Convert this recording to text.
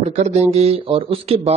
पर कर देंगे और उसके बाद।